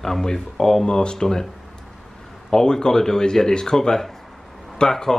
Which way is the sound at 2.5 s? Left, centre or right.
Centre.